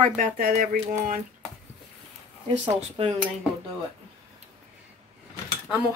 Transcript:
Sorry about that, everyone. This old spoon ain't gonna do it. I'm gonna